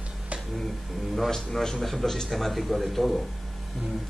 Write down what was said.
No es un ejemplo sistemático de todo.